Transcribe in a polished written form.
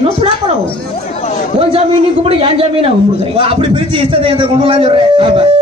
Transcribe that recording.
உன் சாமி நீ கும்பிடு, என் சாமி நான் கும்பிடுறேன். அப்படி பிரிச்சு இஷ்டத்தை எந்த கொண்டு சொல்றேன். ஆமா.